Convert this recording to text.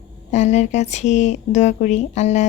আল্লাহর কাছে দোয়া করি আল্লাহ।